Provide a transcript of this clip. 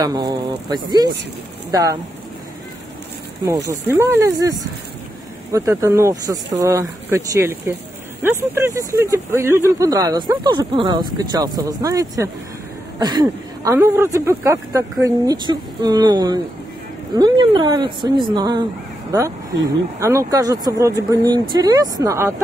Прямо здесь. Да. Мы уже снимали здесь вот это новшество качельки. Но я смотрю, здесь людям понравилось. Нам тоже понравилось качаться, вы знаете. Оно вроде бы как так ничего, ну, мне нравится, не знаю, да? Угу. Оно кажется вроде бы неинтересно, а